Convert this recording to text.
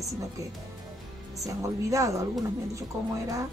Sino que se han olvidado. Algunos me han dicho cómo era.